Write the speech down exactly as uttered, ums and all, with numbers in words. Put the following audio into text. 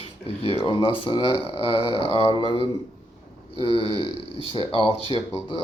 Peki ondan sonra e, ağrıların e, işte alçı yapıldı.